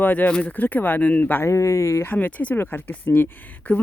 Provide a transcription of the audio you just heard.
좋아져 하면서 그렇게 많은 말하며 체조를 가르쳤으니.